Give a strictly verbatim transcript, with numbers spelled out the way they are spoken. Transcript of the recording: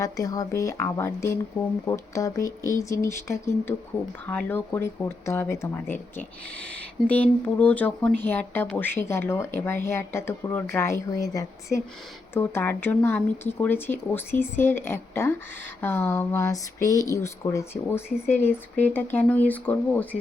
হবে, আবার দেন কোম করতে হবে। এই জিনিসটা কিন্তু খুব ভালো করে করতে হবে তোমাদেরকে। দেন পুরো যখন হেয়ারটা বসে গেল, এবার হেয়ারটা তো পুরো ড্রাই হয়ে যাচ্ছে, তো তার জন্য আমি কি করেছি, ওসিসের একটা স্প্রে ইউজ করেছি। ওসিসের স্প্রেটা কেন ইউজ করব? ওসিস।